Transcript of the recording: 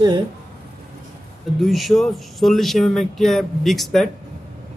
240 mm একটি disk pad.